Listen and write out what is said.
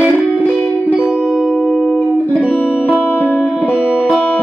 (no speech)